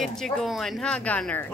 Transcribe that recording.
Get you going, huh, Gunner?